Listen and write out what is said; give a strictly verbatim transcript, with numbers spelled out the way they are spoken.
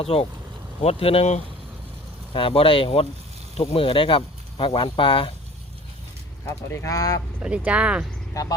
โศกหดเทื่อนึง อ่าบ่ได้หดทุกมือได้ครับผักหวานปลา ครับสวัสดีครับ สวัสดีจ้า ครับ.